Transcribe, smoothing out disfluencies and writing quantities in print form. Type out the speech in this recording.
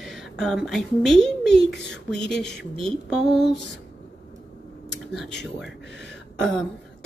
I may make Swedish meatballs. I'm not sure.